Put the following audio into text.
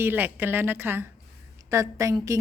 Relax กันแล้วนะคะ ตัดแต่งกิ่ง